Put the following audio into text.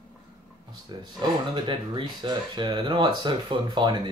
What's this? Oh, another dead researcher. I don't know why it's so fun finding these.